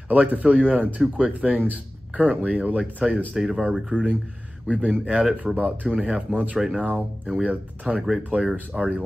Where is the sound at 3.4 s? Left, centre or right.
Centre.